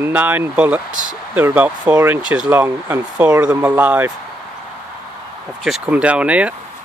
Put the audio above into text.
9 bullets. They were about 4 inches long and 4 of them were live. I've just come down here.